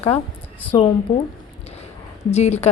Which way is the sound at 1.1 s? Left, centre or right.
Left.